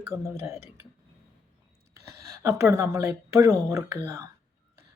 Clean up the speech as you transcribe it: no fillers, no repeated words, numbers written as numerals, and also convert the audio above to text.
ക്കുന്നവരായിരിക്കും. അപ്പോൾ നമ്മളെപ്പോഴും ഓർക്കുക.